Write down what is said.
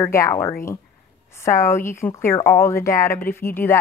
Gallery. So you can clear all the data, but if you do that,